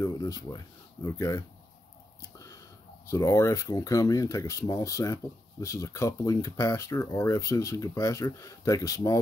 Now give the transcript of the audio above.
Do it this way, okay? So the RF's going to come in, take a small sample. This is a coupling capacitor, RF sensing capacitor. Take a small